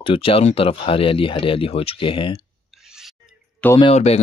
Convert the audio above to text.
तो चारों तरफ हरियाली हरियाली हो चुके हैं। तो मैं और बैगन।